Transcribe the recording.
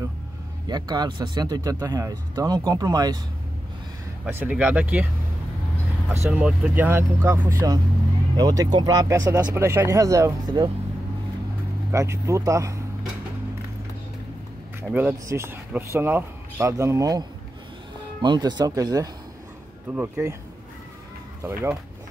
E é caro, 60, 80 reais. Então eu não compro mais. Vai ser ligado aqui. Aciona o motor de arranque, o carro funciona. Eu vou ter que comprar uma peça dessa para deixar de reserva, entendeu? Catitu, tá? É meu eletricista profissional, tá dando mão, manutenção, quer dizer, tudo ok. Tá legal?